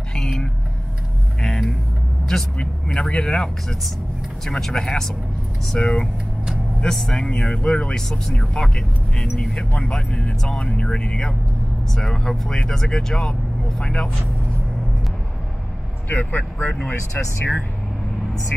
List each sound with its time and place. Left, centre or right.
0.1 s vehicle: centre
2.2 s speech: centre
9.8 s speech: centre
16.2 s speech: left